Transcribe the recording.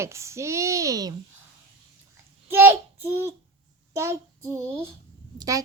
핵심. 깨지 깨지.